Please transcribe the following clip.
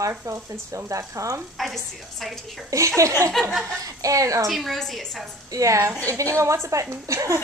rforelephantfilm.com. I just saw your t-shirt. And Team Rosie, it says. Yeah, if anyone wants a button.